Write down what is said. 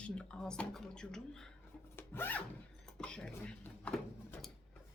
Şimdi ağzını kapatıyorum. Şöyle.